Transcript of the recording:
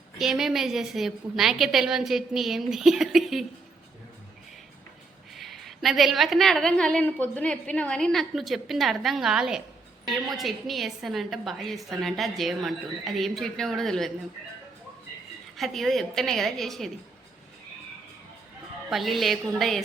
ఏమేమి చేస్తా చెప్పు. నాకే తెలియని చట్నీ ఏం చేయాలి? నాకు తెలియకనే అర్థం కాలే. నువ్వు పొద్దున చెప్పినావు కానీ నాకు నువ్వు చెప్పింది అర్థం కాలే. ఏమో చట్నీ చేస్తానంట, బాగా చేస్తానంట, అది చేయమంటుండు. అది ఏం చట్నీ కూడా తెలియదు నాకు. అది ఏదో చెప్తేనే కదా చేసేది. పల్లి లేకుండా.